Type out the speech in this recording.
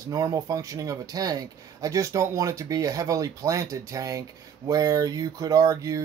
Normal functioning of a tank. I just don't want it to be a heavily planted tank where you could argue